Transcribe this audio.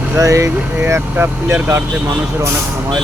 এই একটা পিলার গাড়তে মানুষের অনেক সময়।